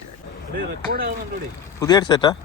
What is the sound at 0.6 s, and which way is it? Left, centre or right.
Speech, right.